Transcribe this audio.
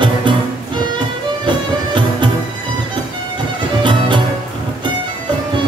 (no speech)